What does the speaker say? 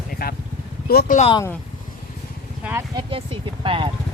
นะครับ ตัวกล่อง Cat HS 48